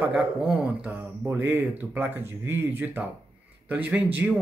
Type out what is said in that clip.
Pagar conta, boleto, placa de vídeo e tal. Então eles vendiam.